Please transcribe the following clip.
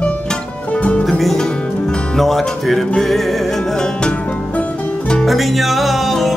De mim não há que ter pena, a minha alma.